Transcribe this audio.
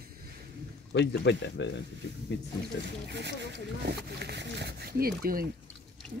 Vagy de beönthetjük. Mit szerinted? You're doing.